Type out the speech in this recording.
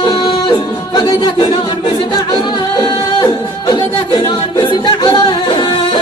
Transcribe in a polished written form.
فقدك نار مستعرة، فقدك نار مستعرة.